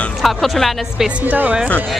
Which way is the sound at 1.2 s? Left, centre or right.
Right.